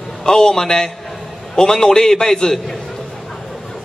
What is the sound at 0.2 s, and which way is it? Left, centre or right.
A man's voice, centre.